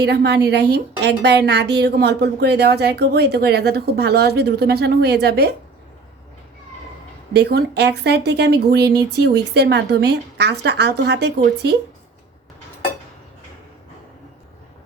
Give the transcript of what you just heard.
রহমান রাহিম। একবার না দিয়ে এরকম অল্প অল্প করে দেওয়া ট্রাই করবো, এতে করে রেজাল্টটা খুব ভালো আসবে, দ্রুত মেশানো হয়ে যাবে। দেখুন এক সাইড থেকে আমি ঘুরিয়ে নিচ্ছি উইক্সের মাধ্যমে, কাজটা আলতো হাতে করছি।